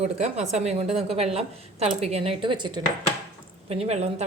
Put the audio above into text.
കൊടുക്കാം. ആ സമയം കൊണ്ട് നമുക്ക് വെള്ളം തിളപ്പിക്കാനായിട്ട് വെച്ചിട്ടുണ്ട്. അപ്പം ഇനി വെള്ളം.